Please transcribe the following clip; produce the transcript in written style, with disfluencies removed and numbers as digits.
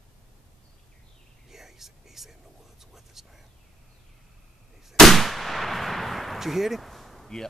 Yeah, he's in the woods with us now. Did you hit him? Yeah.